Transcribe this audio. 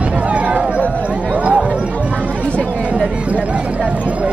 Dice que la Virgen está viendo.